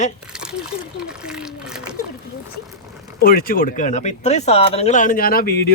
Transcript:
ഒഴിച്ചു കൊടുക്കുകയാണ്. അപ്പൊ ഇത്രയും സാധനങ്ങളാണ് ഞാൻ ആ വീഡിയോ.